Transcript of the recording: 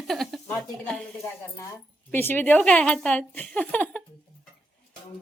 माती लागलं ते काय करणार? पिशवी देऊ काय हातात?